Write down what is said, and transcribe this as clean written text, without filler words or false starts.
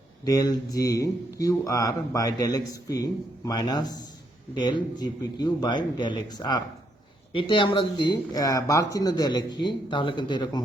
Del G Q R by del X P minus del G P Q by del X R. এটাই আমরা যদি বার চিহ্ন দিয়ে লিখি, তাহলে কিন্তু এরকম।